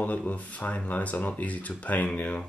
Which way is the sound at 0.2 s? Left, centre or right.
Left.